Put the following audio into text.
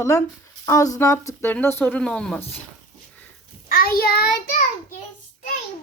Falan ağzına attıklarında sorun olmaz. Ayağı da geçti.